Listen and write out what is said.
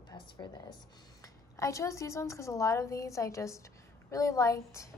Best for this. I chose these ones because a lot of these I just really liked.